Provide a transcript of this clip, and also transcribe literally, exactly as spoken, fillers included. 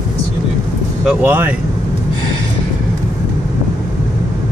Yes, you do. But why?